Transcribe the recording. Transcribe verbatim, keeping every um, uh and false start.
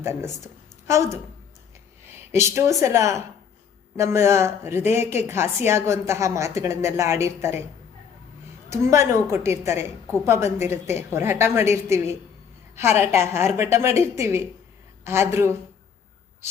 ಅನ್ನಿಸ್ತು. ಹೌದು, ಎಷ್ಟೋ ಸಲ ನಮ್ಮ ಹೃದಯಕ್ಕೆ ಘಾಸಿಯಾಗುವಂತಹ ಮಾತುಗಳನ್ನೆಲ್ಲ ಆಡಿರ್ತಾರೆ, ತುಂಬ ನೋವು ಕೊಟ್ಟಿರ್ತಾರೆ, ಕೋಪ ಬಂದಿರುತ್ತೆ, ಹೋರಾಟ ಮಾಡಿರ್ತೀವಿ, ಹಾರಾಟ ಹಾರ್ಬಟ ಮಾಡಿರ್ತೀವಿ. ಆದರೂ.